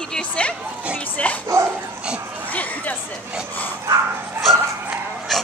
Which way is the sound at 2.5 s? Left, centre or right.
Left.